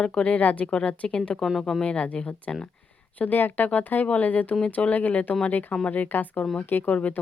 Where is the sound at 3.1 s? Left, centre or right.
Left.